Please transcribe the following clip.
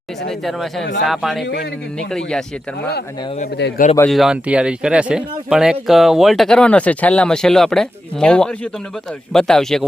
અત્યારમાં છે ને ચા પાણી પીને નીકળી ગયા છીએ અત્યારમાં અને હવે બધા ઘર બાજુ જવાની તૈયારી કરે છે. પણ એક વોલ્ટ કરવાનો છે છેલ્લામાં છેલ્લો, આપણે મહુવા તમને બતાવશું. બતાવશે એક.